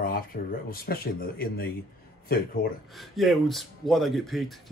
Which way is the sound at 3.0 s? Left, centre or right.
Centre.